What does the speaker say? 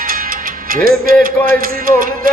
ভেবে কয় জীবন।